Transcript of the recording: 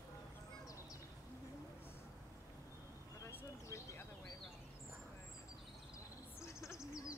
But I shouldn't do it the other way around. Like,